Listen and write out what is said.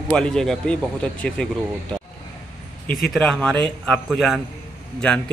वाली जगह पे बहुत अच्छे से ग्रो होता है। इसी तरह हमारे आपको जानते।